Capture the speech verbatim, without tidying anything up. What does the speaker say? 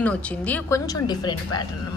వచ్చింది, కొంచెం different pattern.